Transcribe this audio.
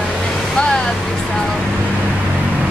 And love yourself.